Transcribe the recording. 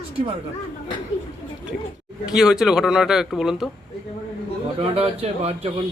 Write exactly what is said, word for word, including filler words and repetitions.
Steamer ঘাট। কি হয়েছিল ঘটনাটা একটু বলুন তো। ঘটনাটা হচ্ছে, বাস যখন।